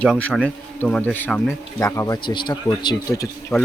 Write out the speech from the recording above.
জংশনে তোমাদের সামনে দেখাবার চেষ্টা করছি। তো চলো।